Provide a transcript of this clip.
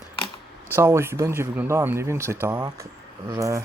Całość będzie wyglądała mniej więcej tak, że